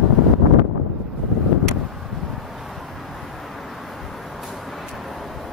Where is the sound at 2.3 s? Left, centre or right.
Centre.